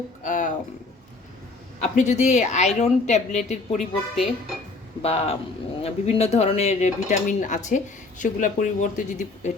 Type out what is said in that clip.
আপনি যদি আয়রন ট্যাবলেটের পরিবর্তে বা বিভিন্ন ধরনের ভিটামিন আছে সেগুলোর পরিবর্তে যদি